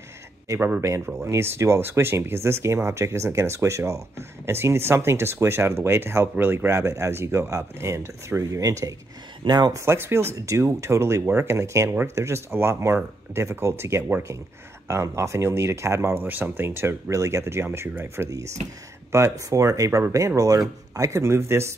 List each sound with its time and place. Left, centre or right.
0.7 s speech: right
9.4 s speech: right
9.8 s speech: right
16.2 s speech: right
19.1 s speech: right